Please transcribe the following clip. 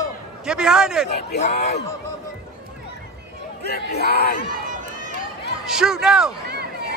Get behind it. Get behind. Get behind. Shoot now.